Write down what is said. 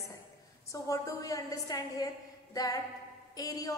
So what do we understand here? That area